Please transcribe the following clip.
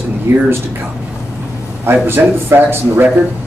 In years to come. I have presented the facts in the record.